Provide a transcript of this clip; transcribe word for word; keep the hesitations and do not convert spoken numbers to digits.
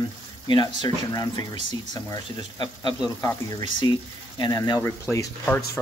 You're not searching around for your receipt somewhere, so just up, upload a copy of your receipt, and then they'll replace parts for.